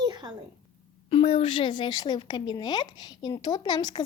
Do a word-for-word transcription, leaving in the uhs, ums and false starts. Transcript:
Поїхали. Ми вже зайшли в кабінет, і тут нам сказали.